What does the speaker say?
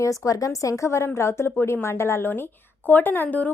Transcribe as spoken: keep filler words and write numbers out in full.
నియోజకవర్గం శంఖవరం, రౌతులపూడి మండలాల్లోని కోటనందూరు.